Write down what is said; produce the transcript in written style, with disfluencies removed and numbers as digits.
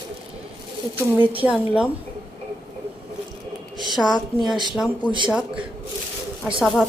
একটু মেথি আনলাম, শাক নিয়ে আসলাম, পুঁই শাক। আর সাবাত।